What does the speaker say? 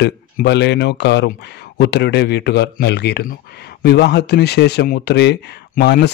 8 Baleno കാറും ഉത്തരയുടെ വീട്ടുകാർ നൽകിയിരുന്നു. വിവാഹത്തിനു ശേഷം ഉത്തരയെ മാനസിക